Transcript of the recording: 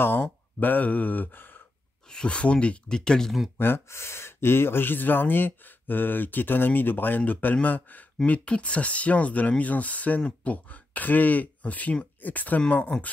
Parents se font des câlinous. Hein. Et Régis Wargnier, qui est un ami de Brian De Palma, met toute sa science de la mise en scène pour créer un film extrêmement